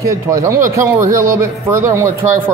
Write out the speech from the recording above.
Kid toys. I'm going to come over here a little bit further. I'm going to try for